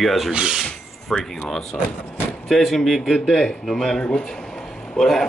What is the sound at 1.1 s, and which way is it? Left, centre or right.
Speech, centre.